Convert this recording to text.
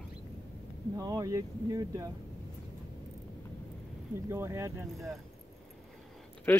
No, you'd go ahead and.